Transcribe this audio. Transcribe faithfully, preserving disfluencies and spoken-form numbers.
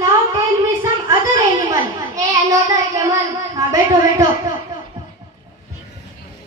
Now tell me some other animal. A another camel. हाँ, बैठो बैठो।